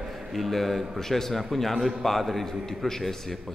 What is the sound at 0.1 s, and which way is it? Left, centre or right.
A man's voice, centre.